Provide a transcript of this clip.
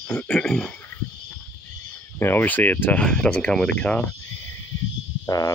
Now obviously it doesn't come with a car.